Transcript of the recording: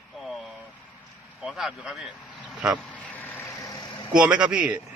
ก็ พอทราบอยู่ครับพี่ ครับ กลัวไหมครับพี่?